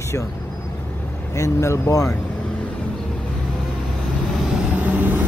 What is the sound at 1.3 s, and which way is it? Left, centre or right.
Speech, left.